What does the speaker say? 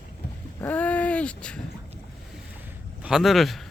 아이, 바늘을.